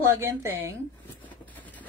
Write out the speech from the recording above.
Plug-in thing.